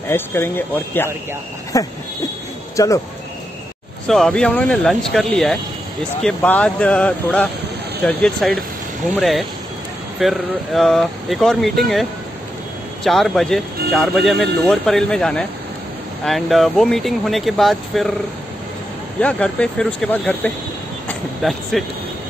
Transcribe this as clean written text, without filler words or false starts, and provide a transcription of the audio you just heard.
ऐश करेंगे और क्या। और क्या। चलो। अभी हम लोगों ने लंच कर लिया है, इसके बाद थोड़ा चर्चगेट साइड घूम रहे हैं। फिर एक और मीटिंग है 4 बजे, 4 बजे हमें लोअर परेल में जाना है। एंड वो मीटिंग होने के बाद फिर या घर पे, फिर उसके बाद घर पे। That's it.